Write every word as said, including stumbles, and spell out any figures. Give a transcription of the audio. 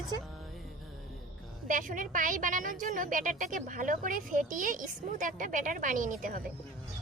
বেসনের পায়েস বানানোর জন্য ব্যাটারটাকে ভালো করে ফেটিয়ে স্মুথ একটা ব্যাটার বানিয়ে নিতে হবে।